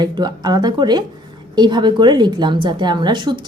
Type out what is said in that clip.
একটু আলাদা করে এইভাবে করে লিখলাম যাতে আমরা সূত্রে।